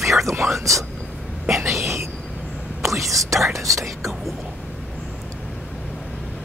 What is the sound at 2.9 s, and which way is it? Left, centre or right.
Speech, right.